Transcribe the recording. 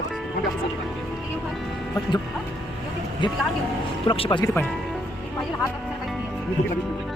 घेऊ. घे. तुला कसे पाहिजे, किती पाहिजे?